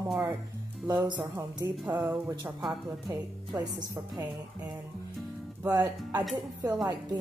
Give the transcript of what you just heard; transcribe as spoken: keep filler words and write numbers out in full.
Walmart, Lowe's, or Home Depot, which are popular places for paint. And but I didn't feel like being